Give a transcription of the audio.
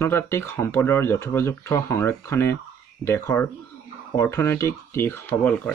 প্ৰত্নতাত্ত্বিক সম্পদৰ যথোপযুক্ত সংৰক্ষণে দেশৰ অৰ্থনৈতিক দিশ সবল কৰে।